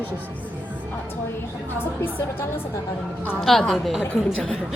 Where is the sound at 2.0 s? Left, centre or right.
Left.